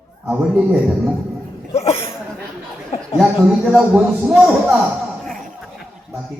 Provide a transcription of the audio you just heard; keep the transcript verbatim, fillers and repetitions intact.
आवडलेली आहे त्यांना. या कवितेला वन्स मोर होता. बाकी.